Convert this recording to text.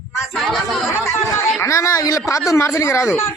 అన్నా, వీళ్ళ పాత మార్చడానికి రాదు.